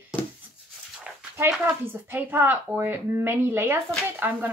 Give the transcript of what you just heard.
Paper, piece of paper, or many layers of it. I'm gonna